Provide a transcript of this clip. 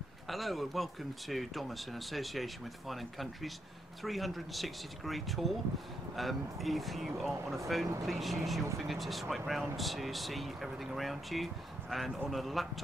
Hello and welcome to Domus in association with Fine and Country's 360 degree tour. If you are on a phone, please use your finger to swipe round to see everything around you, and on a laptop,